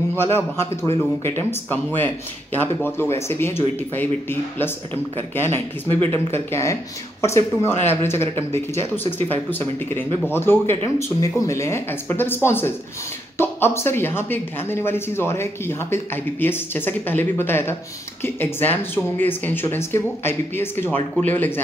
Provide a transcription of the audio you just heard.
वाला, वहाँ पे थोड़े लोगों के अटेम्प्ट्स कम हुए हैं। यहाँ पे बहुत लोग ऐसे भी हैं जो 85, 80 प्लस अटेम्प्ट करके आए, 90s में भी अटेम्प्ट करके आए हैं। और शिफ्ट 2 में ऑन एवरेज अगर अटेम्प्ट देखी जाए तो 65 टू 70 के रेंज में बहुत लोगों के अटेम्प्ट सुनने को मिले हैं as per the responses. तो अब सर यहाँ पे एक ध्यान देने वाली चीज़ और है कि यहाँ पे IBPS, जैसा कि पहले भी बताया था कि एग्जाम्स जो होंगे इसके इंश्योरेंस के, वो IBPS के जो hardcore level exam